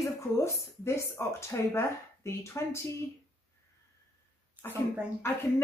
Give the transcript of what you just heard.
Of course, this October, the 20 I can